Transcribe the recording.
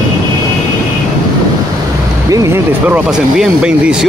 Bien, mi gente, espero la pasen bien. Bendiciones.